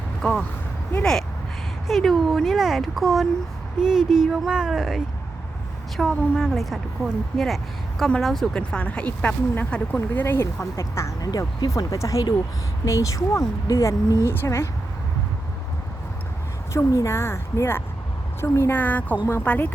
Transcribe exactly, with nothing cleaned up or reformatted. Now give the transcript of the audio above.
ก็นี่แหละ ให้ดูนี่แหละทุกคนนี่ดีมากๆเลย ชอบมากๆเลยค่ะทุกคนนี่แหละ ก็มาเล่าสู่กันฟังนะคะ อีกแป๊บนึงนะคะ ทุกคนก็จะได้เห็นความแตกต่างนะเดี๋ยวพี่ฝนก็จะให้ดูในช่วงเดือนนี้ใช่ไหม ช่วงมีนานี่แหละ ช่วงมีนาของเมืองปารีส。